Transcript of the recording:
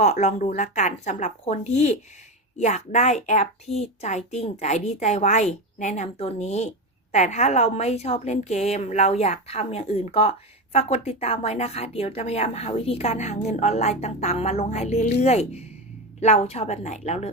ลองดูละกันสำหรับคนที่ อยากได้แอปที่จ่ายจริงจ่ายดีจ่ายไวแนะนำตัวนี้ แต่ถ้าเราไม่ชอบเล่นเกม เราอยากทำอย่างอื่นก็ฝากกดติดตามไว้นะคะ เดี๋ยวจะพยายามหาวิธีการหาเงินออนไลน์ต่างๆ มาลงให้เรื่อยๆ เราชอบแบบไหนเราเลือก